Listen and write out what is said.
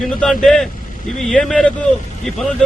అంటే ఇవి ఏ మేరకు ఈ పనులు.